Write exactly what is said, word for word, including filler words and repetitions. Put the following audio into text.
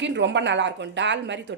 ரொம்ப நல்லாயிருக்கும். டால் மாதிரி.